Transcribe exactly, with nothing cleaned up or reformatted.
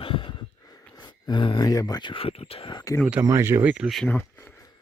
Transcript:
Е, Я бачу, що тут кинута майже виключно.